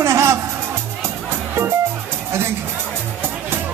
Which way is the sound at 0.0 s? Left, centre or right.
Right.